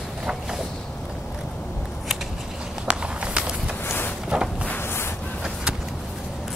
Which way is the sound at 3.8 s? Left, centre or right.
Left.